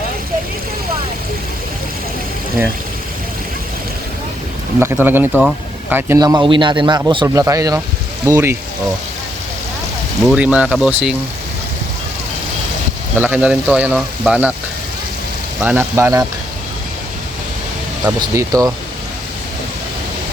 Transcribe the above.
Yeah. Ang laki talaga nito, oh. Kahit yan lang mauwi natin, mga kabosing, solve na tayo dyan, oh. Buri. Oh. Buri, mga kabosing. Malaki na rin to, ayan oh. Banak. Banak, banak. Tapos dito.